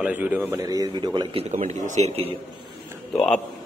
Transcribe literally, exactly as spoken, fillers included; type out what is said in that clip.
इस वीडियो में बने रहिए, इस वीडियो को लाइक कीजिए, कमेंट कीजिए, शेयर कीजिए। तो आप।